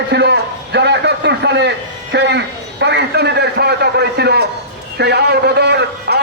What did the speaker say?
ছিল, যারা ৭১ সালে সেই পাকিস্তানিদের সহায়তা করেছিল, সেই আল বদর।